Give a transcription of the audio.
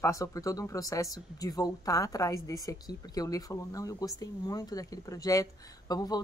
Passou por todo um processo de voltar atrás desse aqui, porque o Lê falou: não, eu gostei muito daquele projeto, vamos voltar.